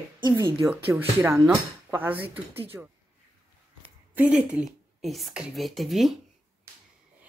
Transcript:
I video che usciranno quasi tutti i giorni. Vedeteli e iscrivetevi.